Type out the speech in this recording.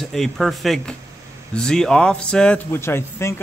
A perfect Z offset, which I think